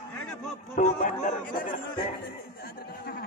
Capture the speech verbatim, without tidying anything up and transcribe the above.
Two.